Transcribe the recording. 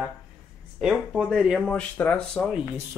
Eu poderia mostrar só isso.